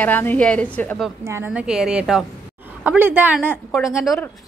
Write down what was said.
കയറാമെന്ന് വിചാരിച്ചു. അപ്പം ഞാനൊന്ന് കയറി കേട്ടോ. അപ്പോൾ ഇതാണ് കൊടുങ്ങല്ലൂർ.